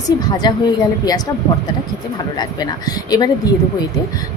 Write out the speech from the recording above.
বেশি ভাজা হয়ে গেলে পেঁয়াজটা ভর্তাটা খেতে ভালো লাগবে না। এবারে দিয়ে দেবো এতে